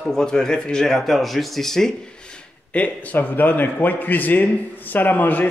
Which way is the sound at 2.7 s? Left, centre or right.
Left.